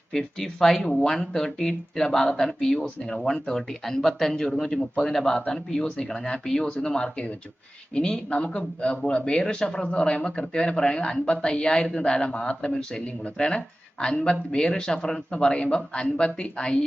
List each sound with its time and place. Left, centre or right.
0.1 s speech: centre